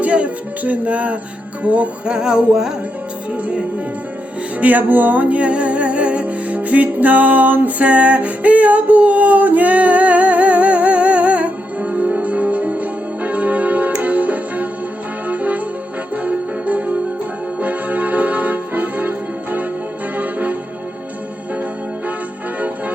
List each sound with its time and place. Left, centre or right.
0.0 s music: right; by 2.7 s centre
3.3 s music: right
4.6 s music: right